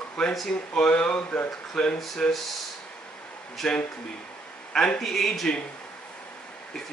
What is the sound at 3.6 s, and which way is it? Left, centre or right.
Speech, centre.